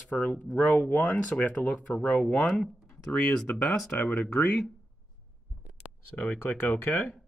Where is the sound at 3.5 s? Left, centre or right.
Left.